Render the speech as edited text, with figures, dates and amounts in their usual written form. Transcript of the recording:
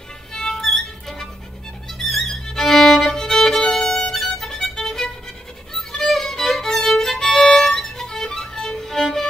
(no speech)